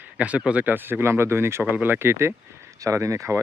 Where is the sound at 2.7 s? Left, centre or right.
Right.